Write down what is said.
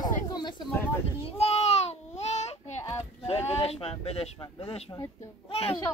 مثل ماما بدین. بدش من، بدش من، بدش من.